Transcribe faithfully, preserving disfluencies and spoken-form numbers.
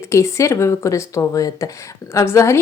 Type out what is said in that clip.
Рідкий сир ви використовуєте. А взагалі.